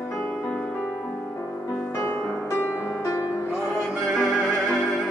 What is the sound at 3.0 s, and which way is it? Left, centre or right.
Music, left.